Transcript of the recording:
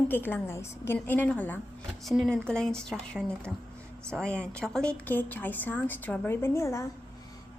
Cake lang, guys. Inano ko lang. Sinunod ko lang yung instruction nito. So, ayan. Chocolate cake, tsaka isang strawberry vanilla.